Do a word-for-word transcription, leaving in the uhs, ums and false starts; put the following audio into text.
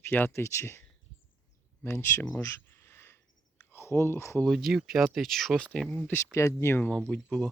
П'ятий чи менше, може. Хол, холодів п'ятий чи шостий, ну, десь п'ять днів, мабуть, було.